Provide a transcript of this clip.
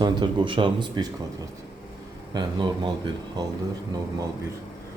Sanitar qovşağımız 1 kvadrat. Yəni normal bir haldır, normal bir.